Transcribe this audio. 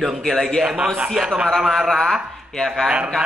Dongki lagi emosi atau marah-marah, ya kan? Karena